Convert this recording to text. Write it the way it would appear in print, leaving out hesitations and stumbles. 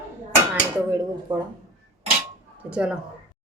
પાણી તો વેડવું જ પડે. તો ચલો.